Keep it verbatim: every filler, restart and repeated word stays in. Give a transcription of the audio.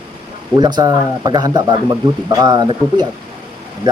Kulang sa paghahanda bago mag-duty. Baka nagpupuyat.